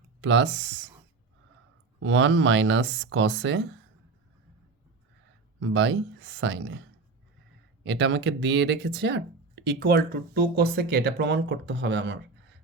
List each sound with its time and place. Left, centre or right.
0.2 s speech: right
2.0 s speech: right
5.5 s speech: right
7.9 s speech: right